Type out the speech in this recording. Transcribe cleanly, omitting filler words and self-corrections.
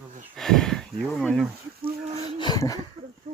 Ё-моё.